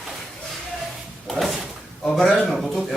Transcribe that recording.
Раз. Обережно, бо тут.